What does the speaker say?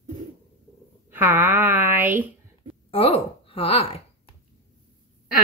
Hi. Oh, hi.